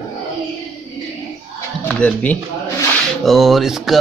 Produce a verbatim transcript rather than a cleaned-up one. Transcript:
इधर भी। और इसका।